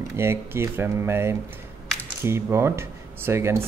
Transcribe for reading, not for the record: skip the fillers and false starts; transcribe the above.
A key from my keyboard. So you can